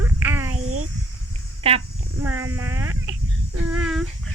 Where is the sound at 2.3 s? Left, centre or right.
Centre.